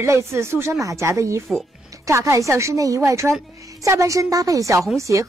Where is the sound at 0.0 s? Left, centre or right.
Right.